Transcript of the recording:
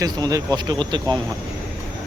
তোমাদের কষ্ট করতে কম হয়।